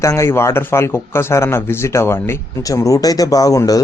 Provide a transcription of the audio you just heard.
ఖచ్చితంగా ఈ water fall కి ఒక్కసారన్నా విజిట్ అవ్వండి. కొంచెం రూట్ అయితే బాగుండదు.